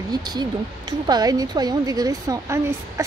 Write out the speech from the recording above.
Liquide, donc toujours pareil, nettoyant, dégraissant,